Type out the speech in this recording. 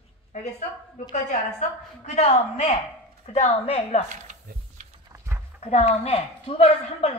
알겠어? 여기까지 알았어? 그 다음에 일로 와. 네. 그 다음에 두 발에서 한 발로.